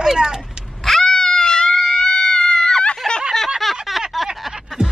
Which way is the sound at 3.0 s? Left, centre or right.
Centre.